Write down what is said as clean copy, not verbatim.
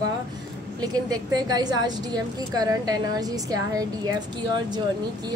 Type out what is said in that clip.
लेकिन देखते हैं गाइज आज डीएम की करंट एनर्जीज क्या है, डीएफ की और जर्नी की।